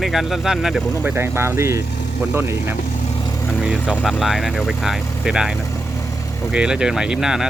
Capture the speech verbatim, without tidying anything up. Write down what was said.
นี่กันสั้นๆนะเดี๋ยวผมต้องไปแทงปาล์มที่บนต้นอีกนะ มันมีสองสามลายนะเดี๋ยวไปขายเสียดายนะ โอเคแล้วเจอกันใหม่คลิปหน้านะ